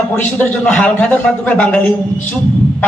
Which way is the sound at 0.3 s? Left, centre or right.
Left.